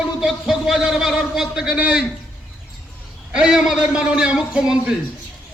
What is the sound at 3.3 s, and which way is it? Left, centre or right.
A man's voice, centre.